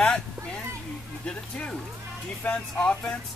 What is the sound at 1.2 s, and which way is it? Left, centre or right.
Speech, centre.